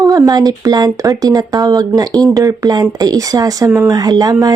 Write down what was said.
Mga money plant or tinatawag na indoor plant ay isa sa mga halaman.